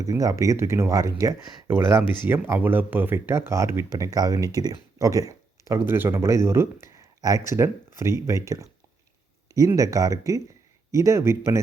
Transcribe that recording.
அப்படியே தூக்கின்னு வாரீங்க. இவ்வளோதான் விஷயம். அவ்வளோ பர்ஃபெக்டாக கார் விற்பனைக்காக நிற்கிது. ஓகே, தொடக்கத்தில் சொன்ன போல் இது ஒரு accident free vehicle. இந்த காருக்கு இதை விற்பனை.